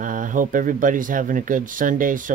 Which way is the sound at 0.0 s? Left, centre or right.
Right.